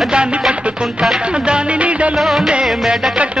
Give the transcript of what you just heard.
దాన్ని పట్టుకుంటా, దాని నీడలోనే మెడ కట్టు.